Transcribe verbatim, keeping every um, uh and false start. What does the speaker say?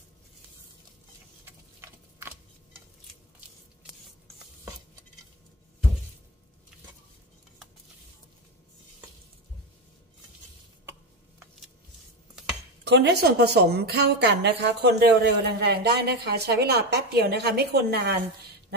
คนให้ส่วนผสมเข้ากันนะคะ คนเร็วๆแรงๆได้นะคะ ใช้เวลาแป๊บเดียวนะคะ ไม่คนนาน